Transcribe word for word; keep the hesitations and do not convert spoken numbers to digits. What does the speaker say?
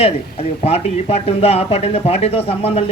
అది అది పార్టీ ఈ పార్టీ ఉందా, ఆ పార్టీ ఉందా, పార్టీతో సంబంధం.